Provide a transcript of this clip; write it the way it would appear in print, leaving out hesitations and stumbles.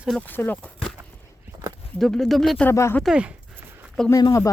Sulok-sulok. Doble-doble trabaho to eh. Pag may mga